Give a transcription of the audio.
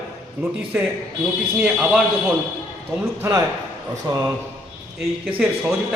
Notice নিয়ে আবার যখন তমলুক থানায় এই কেসের সহযোগিতা।